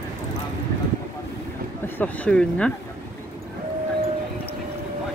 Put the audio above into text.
Das ist doch schön, ne?